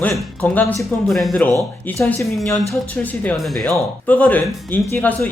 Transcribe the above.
건강식품 브랜드로 2016년 첫 출시되었는데요. 뿌걸은 인기 가수